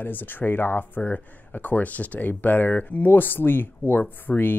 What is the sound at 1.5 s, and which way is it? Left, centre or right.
Speech, left.